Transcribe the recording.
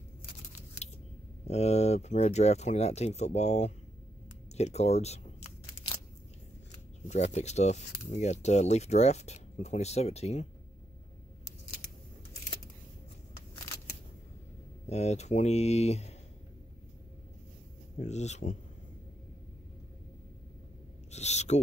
Premier Draft 2019 football hit cards. Some draft pick stuff. We got Leaf Draft from 2017. 20. Where's this one? It's a school.